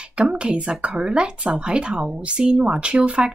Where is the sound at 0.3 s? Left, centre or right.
Right.